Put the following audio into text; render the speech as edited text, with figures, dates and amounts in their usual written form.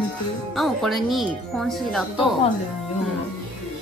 あ、もうこれにコンシーラーと、うん。